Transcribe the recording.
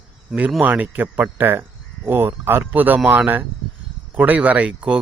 நிர்மாணிக்கப்பட்ட ஓர் அற்புதமான குடைவரை.